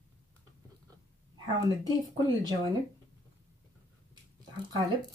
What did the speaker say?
نحاول نديه في كل الجوانب تاع القالب.